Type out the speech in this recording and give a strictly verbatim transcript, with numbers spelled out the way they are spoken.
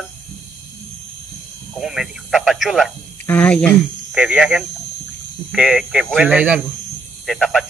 ¿Cómo me dijo? Tapachula. Ah, ya. Que viajen, que, que vuelen Hidalgo. De Tapachula.